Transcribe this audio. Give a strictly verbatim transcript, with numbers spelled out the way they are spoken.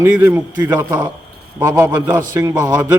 دے مکتی داتا بابا بندہ سنگھ بہادر۔